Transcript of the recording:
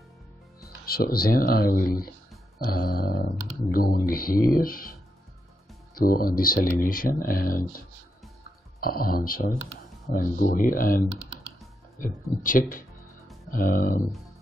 So then I will going here to desalination and I'm sorry, and go here and check.